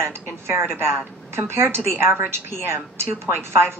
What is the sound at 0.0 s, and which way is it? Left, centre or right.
A woman's voice, right.